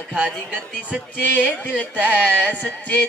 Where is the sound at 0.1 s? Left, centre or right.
Centre.